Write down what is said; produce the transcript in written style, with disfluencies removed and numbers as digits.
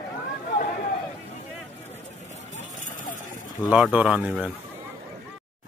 Lado Rani when.